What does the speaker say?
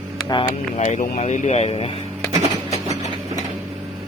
น้ำไหลลงมาเรื่อยๆเลยนะ